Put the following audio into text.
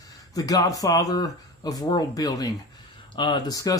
The godfather of world building. Discuss.